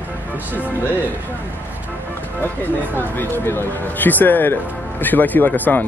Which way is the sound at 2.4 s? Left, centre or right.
Left.